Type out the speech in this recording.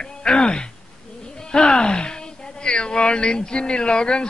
ఇవాళ నుంచి నీ లోకం.